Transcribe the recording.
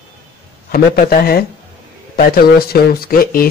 हमें पता है पाइथागोरस थ्योरम के ए।